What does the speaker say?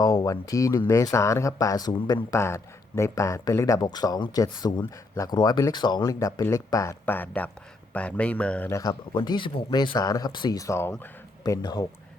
วันที่ 1 เมษายนนะครับ 80 เป็น 8 ใน 8 เป็นเลขดับ6 2 7 0 หลักร้อยเป็นเลข 2 เลขดับเป็นเลข 8 8 ดับ 8 ไม่มานะครับ วันที่ 16 เมษายนนะครับ 42 เป็น 6